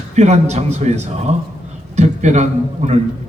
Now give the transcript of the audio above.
특별한 장소에서 특별한 오늘.